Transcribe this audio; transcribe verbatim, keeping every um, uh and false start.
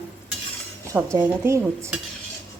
সব জায়গাতেই হচ্ছে।